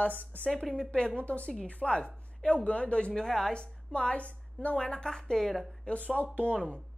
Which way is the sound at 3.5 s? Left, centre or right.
Left.